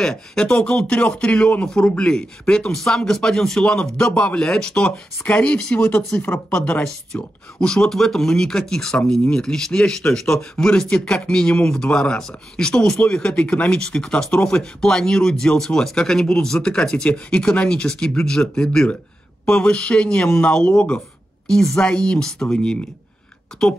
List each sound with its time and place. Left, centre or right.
0.0 s speech: centre; by 6.6 s left
6.6 s a woman's voice: centre